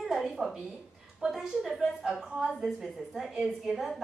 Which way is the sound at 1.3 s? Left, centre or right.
Centre.